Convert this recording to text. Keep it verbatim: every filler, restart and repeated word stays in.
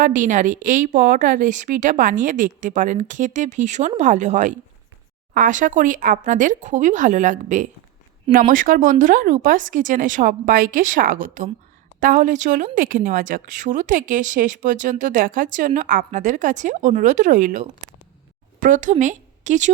ডিনারে এই পরোটার রেসিপিটা বানিয়ে দেখতে পারেন, খেতে ভীষণ ভালো হয়। আশা করি আপনাদের খুবই ভালো লাগবে। নমস্কার বন্ধুরা, রূপাস কিচেনে সবাইকে স্বাগতম। তাহলে চলুন দেখে নেওয়া যাক। শুরু থেকে শেষ পর্যন্ত দেখার জন্য আপনাদের কাছে অনুরোধ রইল। প্রথমে কিছু